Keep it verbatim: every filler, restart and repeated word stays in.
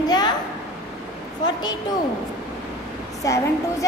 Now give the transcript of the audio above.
Forty two, seven two.